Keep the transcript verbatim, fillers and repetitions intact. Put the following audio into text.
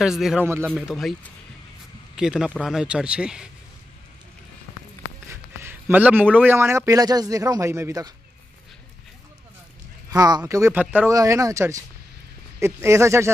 Church देख रहा हूँ मतलब मैं तो भाई कि इतना पुराना चर्च है, मतलब मुगलों के ज़माने का पहला चर्च देख रहा हूँ भाई मैं अभी तक। हाँ, क्योंकि पत्थरों का है ना चर्च, ऐसा चर्च।